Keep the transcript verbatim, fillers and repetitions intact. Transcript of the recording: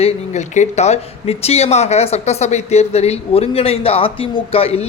நீங்கள் கேட்டால் நிச்சயமாக சட்டசபை தேர்தலில் ஒருங்கிணைந்த அதிமுக இல்லை.